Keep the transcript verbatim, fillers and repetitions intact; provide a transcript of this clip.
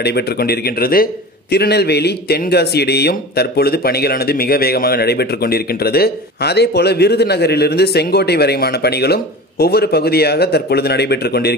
நடைபெற்றுக் கொண்டிருக்கின்றது. திருநெல்வேலி தென்காசி இடையேயும் தற்பொழுது பணிகளானது மிக வேகமாக நடைபெற்றுக் கொண்டிருக்கின்றது. அதே போல விருதுநகரிலிருந்து செங்கோட்டை வரையுமான பணிகளும் ஒவ்வொரு பகுதியாக தற்பொழுது நடைபெற்றுக் கொண்டிருக்கின்றது.